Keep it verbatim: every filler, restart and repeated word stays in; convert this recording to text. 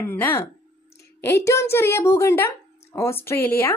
ഏറ്റവും ചെറിയ ഭൂഖണ്ഡം ഓസ്ട്രേലിയ.